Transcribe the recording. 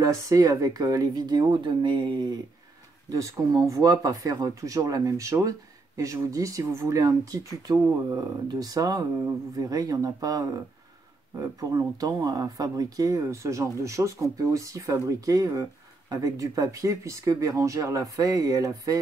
Lasser avec les vidéos de ce qu'on m'envoie, pas faire toujours la même chose. Et je vous dis, si vous voulez un petit tuto de ça, vous verrez, il n'y en a pas pour longtemps à fabriquer ce genre de choses qu'on peut aussi fabriquer avec du papier, puisque Bérangère l'a fait et elle a fait.